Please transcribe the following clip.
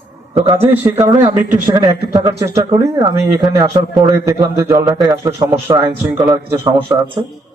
তো কাজেই সেই কারণে আমি একটু সেখানে অ্যাক্টিভ থাকার চেষ্টা করি। আমি এখানে আসার পরে দেখলাম যে জলঢাকায় আসলে সমস্যা, আইন শৃঙ্খলার কিছু সমস্যা আছে।